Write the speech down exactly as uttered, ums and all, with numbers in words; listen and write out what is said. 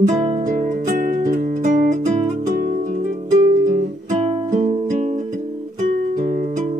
(no speech)